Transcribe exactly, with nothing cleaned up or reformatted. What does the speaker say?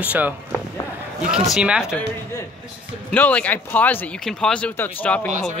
So you can see him after. No, like I pause it. You can pause it without stopping the whole video.